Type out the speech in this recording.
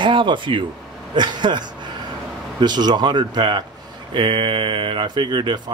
Have a few. This was a 100 pack, and I figured if